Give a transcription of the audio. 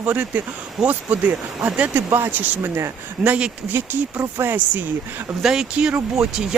Говорити: Господи, а де ти бачиш мене? В якій професії, на якій роботі?